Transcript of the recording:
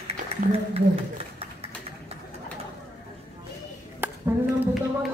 Tidak gol. Penendang pertama.